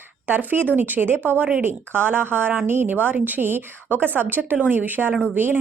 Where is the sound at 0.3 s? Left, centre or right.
Right.